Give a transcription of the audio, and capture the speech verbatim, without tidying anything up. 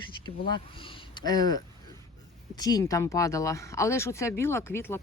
Трішечки була е, тінь там падала. Але ж оця біла квітла.